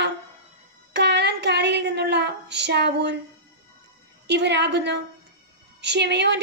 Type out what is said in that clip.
കാനാൻകാരിയിൽ നിന്നുള്ള ശാവൂൽ. ഇവരാകുന്നു ശിമെയോന്റെ.